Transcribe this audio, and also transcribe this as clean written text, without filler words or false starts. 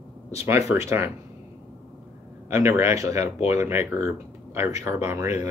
This is my first time. I've never actually had a Boilermaker, Irish car bomb or anything.